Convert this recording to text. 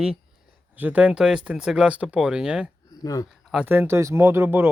Że ten to jest ten ceglastopory, nie? No. A ten to jest modroborowy.